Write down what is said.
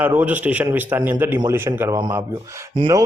રોજ સ્ટેશન વિસ્તારની અંદર ડિમોલિશન કરવામાં આવ્યું. 9.